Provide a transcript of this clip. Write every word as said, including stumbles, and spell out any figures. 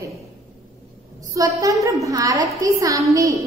स्वतंत्र भारत के सामने।